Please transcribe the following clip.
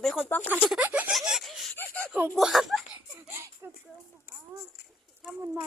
เป็นคนป้องกัน ผมกลัว ถ้ามันมา